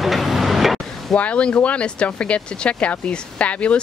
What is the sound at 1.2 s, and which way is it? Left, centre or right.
Speech, left.